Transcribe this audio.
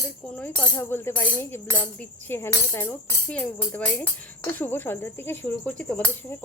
কোনোই কথা বলতে পারিনি যে ব্লগ দিচ্ছি হেন তেন কিছুই আমি বলতে পারিনি। তো শুভ সন্ধ্যার থেকে শুরু করছি তোমাদের সঙ্গে।